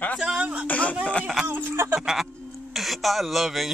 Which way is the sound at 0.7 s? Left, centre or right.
Left.